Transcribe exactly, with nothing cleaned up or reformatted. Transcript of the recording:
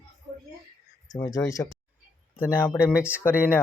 તમે જોઈ શકો, તેને આપણે મિક્સ કરીને.